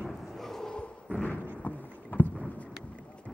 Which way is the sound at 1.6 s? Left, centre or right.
Left.